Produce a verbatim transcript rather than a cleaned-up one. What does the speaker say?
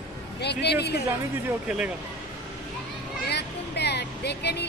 ठीक है, उसको जाने दीजिए, वो खेलेगा। এরকম দেখ, দেখে।